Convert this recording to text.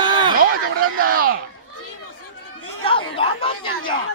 どうして俺なんだよ。スタッフ頑張ってんじゃん。